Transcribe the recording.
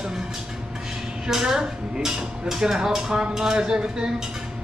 Some sugar. That's going to help caramelize everything.